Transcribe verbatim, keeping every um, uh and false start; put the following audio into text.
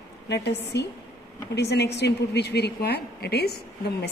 Let us see what is the next input which we require. It is the message.